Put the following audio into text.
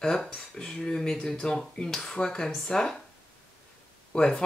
Hop, je le mets dedans une fois comme ça. Ouais,